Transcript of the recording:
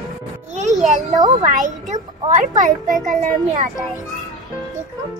ये yellow, white और purple colour में आता है। देखो।